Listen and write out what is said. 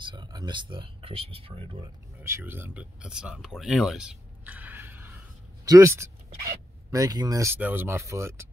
So I missed the Christmas parade, what she was in, but that's not important. Anyways, just making this, that was my foot.